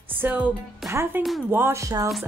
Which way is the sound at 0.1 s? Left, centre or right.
Right.